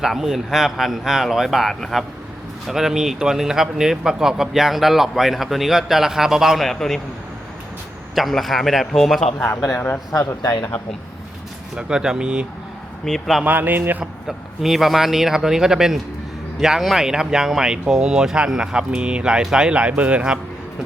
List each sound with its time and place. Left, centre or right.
0.0 s speech: centre
6.7 s speech: centre
8.1 s speech: centre
9.6 s speech: left
10.1 s speech: left
11.7 s speech: centre
13.1 s speech: centre
13.4 s speech: right
14.0 s speech: centre